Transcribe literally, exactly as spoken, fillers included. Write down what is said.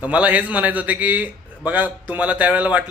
तर मला हेच म्हणायचं होतं की बघा, तुम्हाला त्यावेळेला वाटलं.